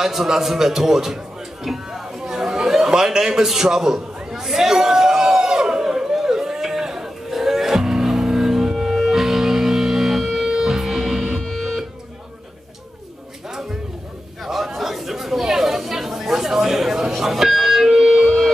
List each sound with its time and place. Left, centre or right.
0.0 s a man's voice: centre
2.0 s chatter: centre
10.5 s music: centre
13.5 s a sound: centre
14.4 s chatter: centre
18.1 s music: centre